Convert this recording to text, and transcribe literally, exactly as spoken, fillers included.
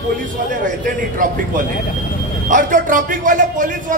Police वाले रहते नहीं, ट्रैफिक वाले, और जो ट्रैफिक वाले पुलिस वाले।